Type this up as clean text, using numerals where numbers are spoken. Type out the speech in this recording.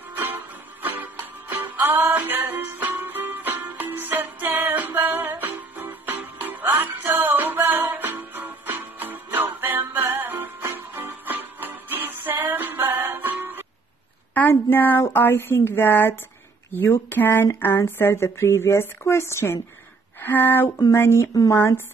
August, September, October, November, December. And now I think that you can answer the previous question. How many months